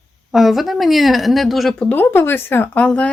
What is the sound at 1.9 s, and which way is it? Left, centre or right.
Speech, left.